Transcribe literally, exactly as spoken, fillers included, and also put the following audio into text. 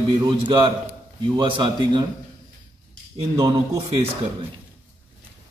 बेरोजगार युवा साथीगण इन दोनों को फेस कर रहे हैं।